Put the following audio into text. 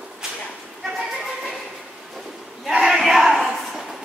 Yeah. Yeah, yes!